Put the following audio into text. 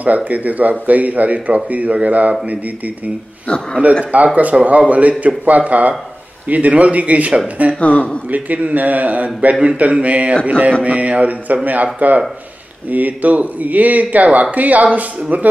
साल के थे तो आप कई सारी ट्रॉफी वगैरह आपने जीती थी। मतलब आपका स्वभाव भले चुप्पा था, ये निर्मल जी के ही शब्द हैं, हाँ। लेकिन बैडमिंटन में, अभिनय में और इन सब में आपका ये, तो ये क्या वाकई आप उस मतलब।